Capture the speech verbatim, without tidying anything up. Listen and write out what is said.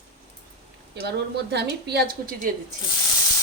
এবার ওর মধ্যে আমি পেঁয়াজ কুচি দিয়ে দিচ্ছি।